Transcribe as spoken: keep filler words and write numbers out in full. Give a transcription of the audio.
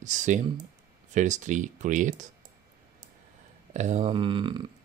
Same, firstly create. Um,